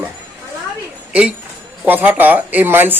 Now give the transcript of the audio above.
না। এই কথাটা, এই মাইন্ড।